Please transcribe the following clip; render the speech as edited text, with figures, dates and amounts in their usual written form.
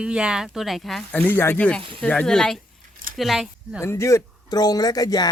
ยาตัวไหนคะ อันนี้ยายืด เป็นงไง ยายืด คืออะไร คืออะไรเหรอ มันยืดตรงและก็ยาว